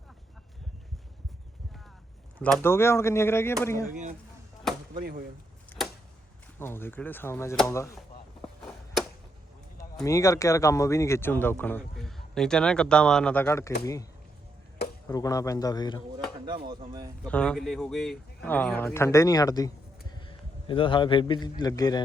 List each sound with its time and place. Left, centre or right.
2.4 s speech: centre
4.7 s a sound: centre
6.6 s speech: centre
9.7 s speech: centre
16.6 s speech: centre
17.2 s speech: centre
20.1 s a sound: centre
21.6 s speech: centre